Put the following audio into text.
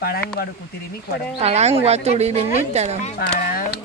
Paranguaru Kutirimícuaro. Paranguaturimitáro.